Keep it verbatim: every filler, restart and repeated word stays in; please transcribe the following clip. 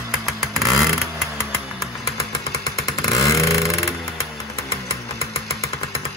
(no speech)